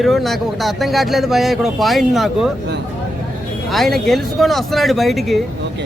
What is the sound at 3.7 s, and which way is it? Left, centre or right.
A man's voice, centre.